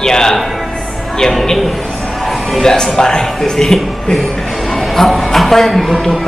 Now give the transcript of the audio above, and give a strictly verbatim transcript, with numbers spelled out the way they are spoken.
Ya, ya mungkin nggak separah itu sih. Apa yang dibutuhkan?